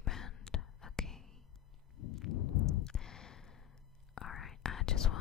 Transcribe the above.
Band, okay. Alright, I just want.